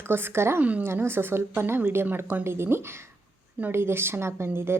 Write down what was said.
ಅದಕ್ಕೋಸ್ಕರ ನಾನು ಸ್ವಲ್ಪನ ವೀಡಿಯೋ ಮಾಡ್ಕೊಂಡಿದ್ದೀನಿ. ನೋಡಿ, ಇದೆಷ್ಟು ಚೆನ್ನಾಗಿ ಬಂದಿದೆ.